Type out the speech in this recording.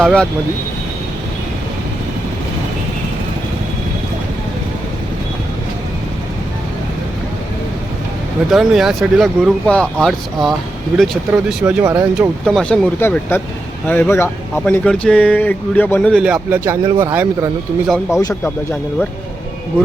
जाऊया आतमध्ये. मित्रांनो, या साईडला गुरुकृपा आर्ट्स, इकडे छत्रपती शिवाजी महाराजांच्या उत्तम अशा मूर्त्या भेटतात. हे बघा, आपण इकडचे एक व्हिडिओ बनवलेले आपल्या चॅनलवर आहे मित्रांनो, तुम्ही जाऊन पाहू शकता आपल्या चॅनलवर. गुरु.